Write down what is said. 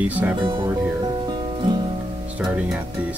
E7 chord here, starting at the